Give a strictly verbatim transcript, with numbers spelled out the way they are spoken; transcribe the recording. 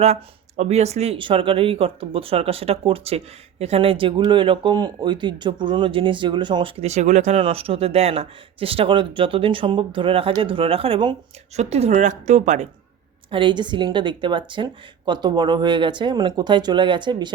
Obviously সরকারেরই কর্তব্য, সরকার সেটা করছে। এখানে যেগুলো এরকম ঐতিহ্য পুরনো জিনিস, যেগুলো সংস্কৃতি, সেগুলো এখানে নষ্ট হতে দেয় না। চেষ্টা করে যতদিন সম্ভব ধরে রাখা যায় ধরে রাখার, এবং সত্যি ধরে রাখতেও পারে। আর এই যে সিলিংটা দেখতে পাচ্ছেন কত বড় হয়ে গেছে, মানে কোথায় চলে গেছে বিশাল।